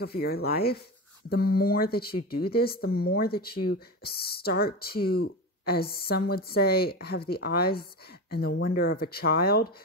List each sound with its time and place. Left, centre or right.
0.0 s speech: left